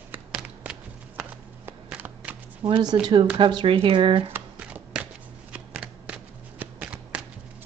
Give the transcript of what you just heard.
What is the Two of Cups right here?